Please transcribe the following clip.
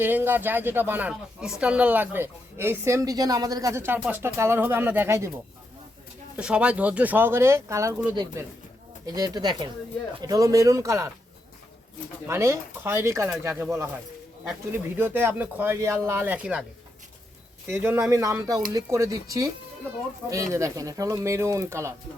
লেহেঙ্গা যা যেটা বানান স্ট্যান্ডার্ড লাগবে। এই সেম ডিজাইন আমাদের কাছে 4-5টা কালার হবে, আমরা দেখাই দেবো। তো সবাই ধৈর্য সহকারে কালারগুলো দেখবেন। এই যে এটা দেখেন, এটা হলো মেরুন কালার, মানে খয়েরি কালার যাকে বলা হয়। অ্যাকচুয়ালি ভিডিওতে আপনি খয়েরি আর লাল একই লাগে, সেই জন্য আমি নামটা উল্লেখ করে দিচ্ছি। এই যে দেখেন, এটা হলো মেরুন কালার।